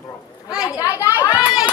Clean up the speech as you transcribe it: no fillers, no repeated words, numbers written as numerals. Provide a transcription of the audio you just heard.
Ajde, ajde, ajde!